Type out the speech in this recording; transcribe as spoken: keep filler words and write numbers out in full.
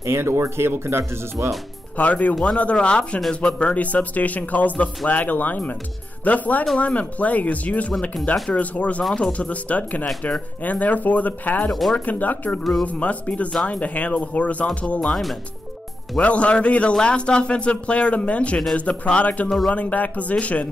And or cable conductors as well. Harvey, one other option is what Burndy Substation calls the flag alignment. The flag alignment play is used when the conductor is horizontal to the stud connector, and therefore the pad or conductor groove must be designed to handle horizontal alignment. Well, Harvey, the last offensive player to mention is the product in the running back position.